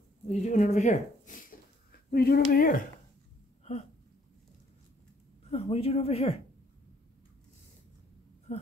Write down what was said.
What are you doing over here? What are you doing over here? Huh? Huh? What are you doing over here? Huh?